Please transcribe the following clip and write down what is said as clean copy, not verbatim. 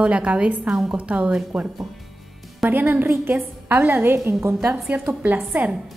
La cabeza a un costado del cuerpo. Mariana Enríquez habla de encontrar cierto placer.